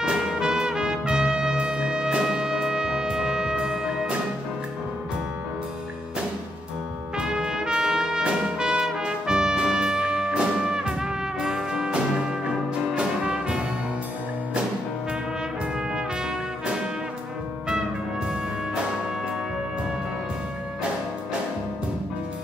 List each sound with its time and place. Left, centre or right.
0.0 s trumpet: centre
7.2 s trumpet: centre